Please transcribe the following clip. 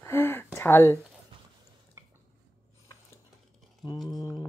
잘.